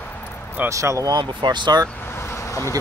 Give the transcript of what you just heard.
Shalom, before I start, I'm gonna give